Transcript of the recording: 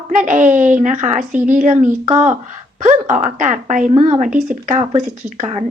นั่นเองนะคะ ซีรีส์เรื่องนี้ก็เพิ่งออกอากาศไปเมื่อวันที่ 19 พฤศจิกายน